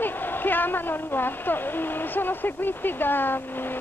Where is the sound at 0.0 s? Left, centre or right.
Left.